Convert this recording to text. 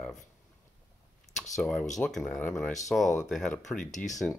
So I was looking at them and I saw that they had a pretty decent